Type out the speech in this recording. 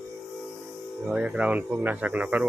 હવે એક રાઉન્ડ ફૂગનાશકનો કરવો.